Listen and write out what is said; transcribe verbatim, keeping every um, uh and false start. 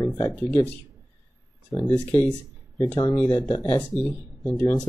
Factor gives you. So in this case, they're telling me that the S E, endurance